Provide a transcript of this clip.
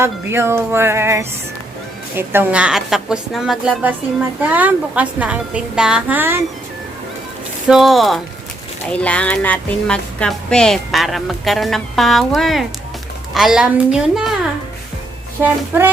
Viewers. Ito nga at tapos na maglabas si Madam. Bukas na ang tindahan. So, kailangan natin magkape para magkaroon ng power. Alam nyo na. Siyempre,